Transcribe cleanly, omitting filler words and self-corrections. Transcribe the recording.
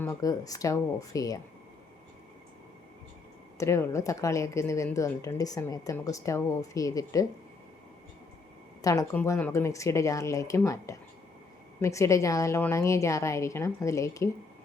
നമുക്ക് stove off ചെയ്യാം. ഇത്രയേ ഉള്ളൂ. തക്കാളിയൊക്കെ ഒന്ന് വെന്ത് വന്നിട്ടുണ്ട്. ഈ സമയത്ത് നമുക്ക് സ്റ്റൗ ഓഫ് ചെയ്തിട്ട് തണുക്കുമ്പോൾ നമുക്ക് മിക്സിയുടെ ജാറിലേക്ക് മാറ്റാം. മിക്സിയുടെ ജാറിൽ ഉണങ്ങിയ ജാറായിരിക്കണം. അതിലേക്ക്